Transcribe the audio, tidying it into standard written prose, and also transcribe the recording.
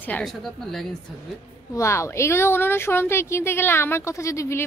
এটার সাথে আপনার লেগিংস থাকবে। ওয়াও, এগুলো অন্যান্য শোরুম থেকে কিনতে গেলে আমার কথা যদি বিলিভ